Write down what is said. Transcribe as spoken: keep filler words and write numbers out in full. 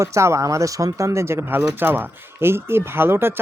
চাওয়া, আমাদের সন্তানদের যে ভালো চাওয়া, এই এই ভালোটা।